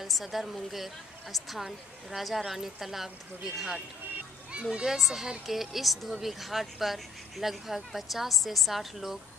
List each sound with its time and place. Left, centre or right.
0.0 s speech: centre
4.5 s a sound: centre
4.8 s speech: centre